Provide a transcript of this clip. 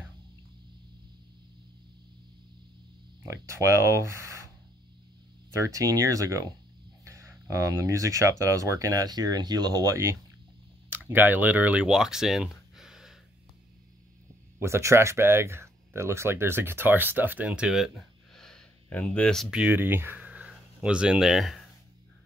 Like 12, 13 years ago. The music shop that I was working at here in Hilo, Hawaii, guy literally walks in with a trash bag that looks like there's a guitar stuffed into it. And this beauty was in there.